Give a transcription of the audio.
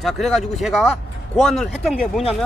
자, 그래가지고 제가 고안을 했던 게 뭐냐면.